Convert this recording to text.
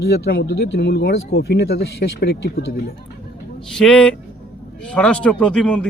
যাত্রার মধ্য দিয়ে তৃণমূল কংগ্রেস কফিনে তাদের শেষ পেরেকটি পুঁতে দিল। সে স্বরাষ্ট্র প্রতিমন্ত্রী।